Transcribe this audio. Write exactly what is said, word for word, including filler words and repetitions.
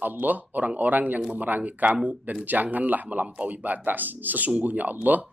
Allah orang-orang yang memerangi kamu dan janganlah melampaui batas. Sesungguhnya Allah